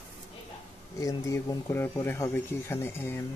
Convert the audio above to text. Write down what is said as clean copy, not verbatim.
N দিয়ে গুণ করার পরে হবে কি এখানে এম।